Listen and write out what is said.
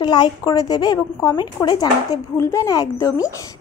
Like করে দেবে এবং কমেন্ট করে জানাতে ভুলবে না একদমই।